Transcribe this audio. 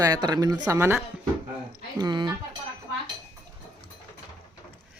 ತರ ಮಿನುದ್ ಸಾಮಾನ.